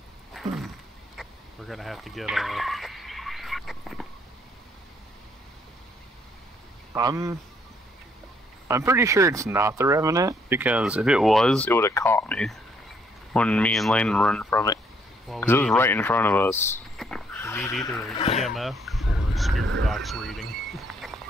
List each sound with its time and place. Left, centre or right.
0.3 s a sound: centre
1.1 s fowl: centre
6.9 s a man's voice: centre
8.6 s speech: centre
18.1 s speech: centre
18.4 s a sound: centre
19.9 s speech: centre